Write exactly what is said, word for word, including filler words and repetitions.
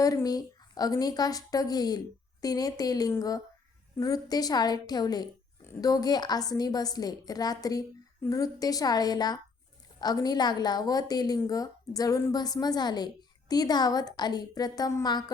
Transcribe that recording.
तर मी अग्निकाष्ठ घेईल. तिने ते लिंग नृत्यशाळेत ठेवले. दोघे आसनी बसले. रात्री नृत्यशाळेला अग्नी लागला व ते लिंग जळून भस्म झाले. ती धावत आली. प्रथम माकड.